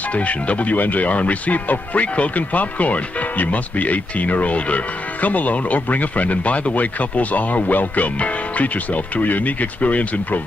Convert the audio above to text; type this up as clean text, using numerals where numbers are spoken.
Station WNJR and receive a free Coke and popcorn. You must be 18 or older. Come alone or bring a friend, and by the way, couples are welcome. Treat yourself to a unique experience in